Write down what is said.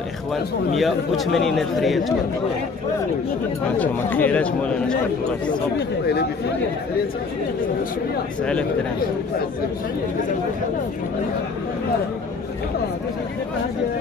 الاخوان 180 الف ريال تبارك الله. هانتوما خيرات مولانا تبارك الله في السوق 9000 درهم.